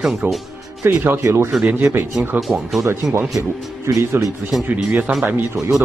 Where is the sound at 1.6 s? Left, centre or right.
Right.